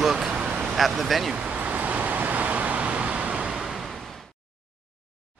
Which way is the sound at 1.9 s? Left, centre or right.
Right.